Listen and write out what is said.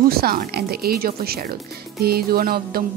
Busan and the Age of Shadows. He is one of the